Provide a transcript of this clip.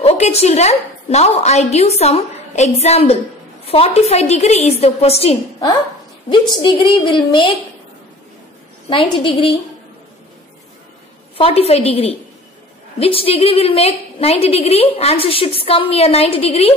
Okay children, now I give some example. 45 degree is the question. Which degree will make 90 degree? 45 degree. Which degree will make 90 degree? Answer should come here 90 degree.